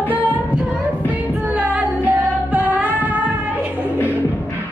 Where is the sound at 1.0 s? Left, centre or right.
Right.